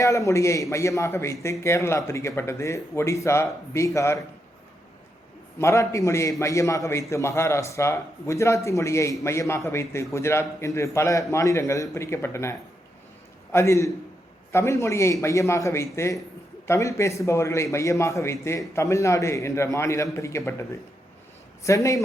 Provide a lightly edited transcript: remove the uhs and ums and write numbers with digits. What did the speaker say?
மலையாள மொழியை மையமாக வைத்து கேரளா பிரிக்கப்பட்டது. ஒடிசா, பீகார், மராட்டி மொழியை மையமாக வைத்து மகாராஷ்டிரா, குஜராத்தி மொழியை மையமாக வைத்து குஜராத் என்று பல மாநிலங்கள் பிரிக்கப்பட்டன. அதில் தமிழ் மொழியை மையமாக வைத்து, தமிழ் பேசுபவர்களை மையமாக வைத்து தமிழ்நாடு என்ற மாநிலம் பிரிக்கப்பட்டது. சென்னை.